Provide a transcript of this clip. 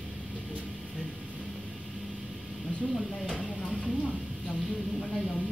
Mà xuống bên đây, ở đây nó xuống à, dòng xuống bên đây dòng.